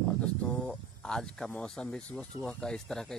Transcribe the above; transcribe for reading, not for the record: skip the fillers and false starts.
और दोस्तों आज का मौसम भी सुबह सुबह का इस तरह का।